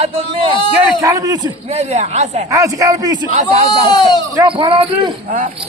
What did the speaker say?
ஏய் கிளம்பிடுச்சு. ஆசை. ஆசை கிளம்பிடுச்சு. ஆசை ஆசை. ஏன் போறாது?